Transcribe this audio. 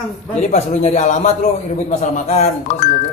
Jadi pas lu nyari alamat lu ribut masalah makan. Terus.